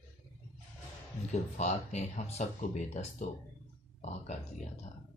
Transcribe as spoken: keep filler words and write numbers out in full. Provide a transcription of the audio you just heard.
उनके वफ़ात ने हम सबको बेदस्तो पा कर दिया था।